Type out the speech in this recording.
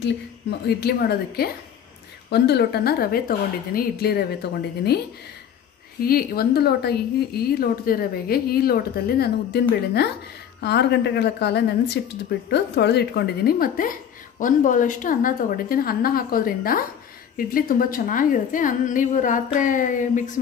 ಇಡ್ಲಿ ಮಾಡೋದಕ್ಕೆ ಒಂದು ಲೋಟನ ರವೆ ತೊಗೊಂಡಿದ್ದೀನಿ, ಇಡ್ಲಿ ರವೆ ತೊಗೊಂಡಿದ್ದೀನಿ. ಈ ಒಂದು ಲೋಟ ಈ ಲೋಟದ ರವೆಗೆ ಈ ಲೋಟದಲ್ಲಿ ನಾನು ಉದ್ದಿನಬೇಳೆನ 6 ಗಂಟೆಗಳ ಕಾಲ ನೆನೆಸಿಟ್ಟುಬಿಟ್ಟು ತೊಳೆದು ಇಟ್ಕೊಂಡಿದ್ದೀನಿ. ಮತ್ತು ಒಂದು ಬೌಲಷ್ಟು ಅನ್ನ ತೊಗೊಂಡಿದ್ದೀನಿ. ಅನ್ನ ಹಾಕೋದ್ರಿಂದ ಇಡ್ಲಿ ತುಂಬ ಚೆನ್ನಾಗಿರುತ್ತೆ. ನೀವು ರಾತ್ರಿ ಮಿಕ್ಸ್.